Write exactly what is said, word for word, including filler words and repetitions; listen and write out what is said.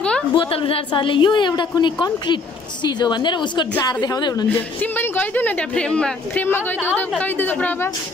बोतल उठाएर सरले यो एउटा कुनै कन्क्रिट चिज हो भनेर उसको जार देखाउँदै हुनुहुन्थ्यो। तिमी पनि गइदेऊ न त्यहाँ फ्रेममा, फ्रेममा गइदेऊ त, गइदेऊ त प्रभा।